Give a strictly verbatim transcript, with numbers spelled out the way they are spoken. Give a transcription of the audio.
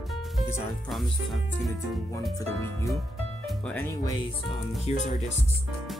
because I promised I was gonna do one for the Wii U. But anyways, um, here's our discs.